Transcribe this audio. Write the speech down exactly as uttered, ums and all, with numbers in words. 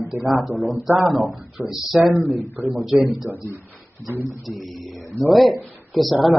Antenato lontano, cioè Sem, il primogenito di, di, di Noè, che sarà.